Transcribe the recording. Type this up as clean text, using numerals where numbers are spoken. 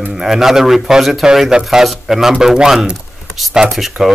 another repository that has a number 1 status code.